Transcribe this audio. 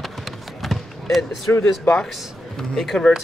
And through this box, it converts